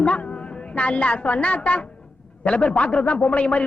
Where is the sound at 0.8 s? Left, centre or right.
Left.